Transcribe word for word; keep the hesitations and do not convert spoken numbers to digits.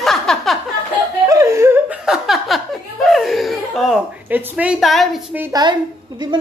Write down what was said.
Oh, it's pay time, it's pay time. Hindi man.